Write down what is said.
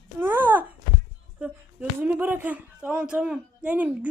Aa! Gözümü bırakın. Tamam. Benim.